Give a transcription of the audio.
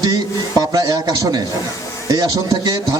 পাবনা ১ আসনে, এই আসন থেকে।